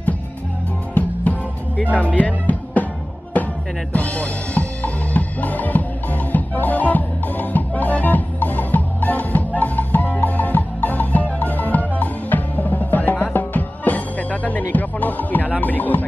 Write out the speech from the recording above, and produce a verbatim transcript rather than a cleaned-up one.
Y también en el trombón. Además, se tratan de micrófonos inalámbricos.